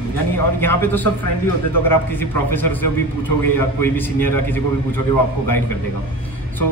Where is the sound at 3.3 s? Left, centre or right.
Left.